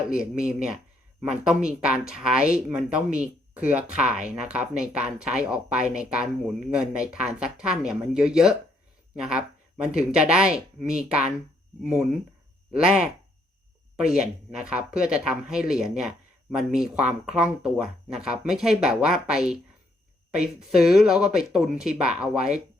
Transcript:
เหรียญมีมเนี่ยมันต้องมีการใช้มันต้องมีเครือข่ายนะครับ ในการใช้ออกไปในการหมุนเงินใน transaction เนี่ยมันเยอะๆนะครับ มันถึงจะได้มีการหมุนแลก เปลี่ยนนะครับ เพื่อจะทำให้เหรียญเนี่ยมันมีความคล่องตัวนะครับ ไม่ใช่แบบว่าไปซื้อแล้วก็ไปตุนชิบะเอาไว้